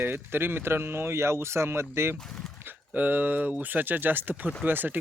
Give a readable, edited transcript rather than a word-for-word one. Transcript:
तरी मित्रांनो, या ऊसामध्ये ऊसाच्या जास्त फुटव्यासाठी.